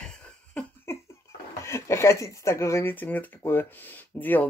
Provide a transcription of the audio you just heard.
Как хотите, так и живите. Мне какое дело.